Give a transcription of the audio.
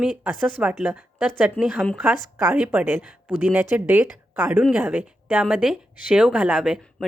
मी असंच वाटलं तर चटणी हमखास काळी पडेल. पुदिन्याचे देठ काढून घ्यावे, त्यामध्ये शेव घालावे.